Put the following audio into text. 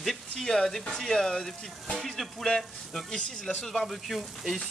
Des petits cuisses de poulet. Donc ici c'est de la sauce barbecue et ici.